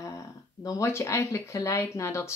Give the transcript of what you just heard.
Dan word je eigenlijk geleid naar dat.